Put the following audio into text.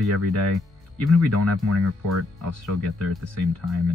Every day. Even if we don't have morning report, I'll still get there at the same time.